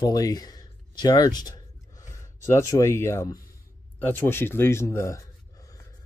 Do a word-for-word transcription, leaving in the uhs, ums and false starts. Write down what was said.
Fully charged. So that's why um, that's why she's losing the.